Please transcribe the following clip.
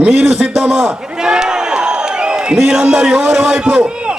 మీరు సిద్ధమా? మీరందరు ఎవరి వైపు?